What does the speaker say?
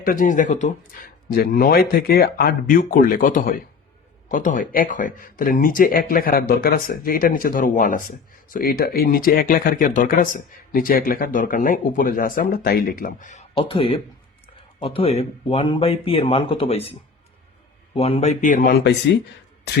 একটা জিনিস দেখো তো, যে 9 থেকে 8 বিয়োগ করলে কত হয়? কত হয়? 1 হয়। তাহলে নিচে 1 লেখার আর দরকার আছে? যে এটা নিচে ধরো 1 আছে, সো এটা এই নিচে 1 লেখার কি আর দরকার আছে? নিচে 1 লেখার দরকার নাই, উপরে যা আছে আমরা তাই লিখলাম। অতএব 1/p এর মান কত পাইছি? 1/p এর মান পাইছি 3।